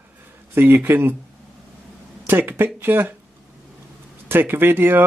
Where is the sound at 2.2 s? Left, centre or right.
Right.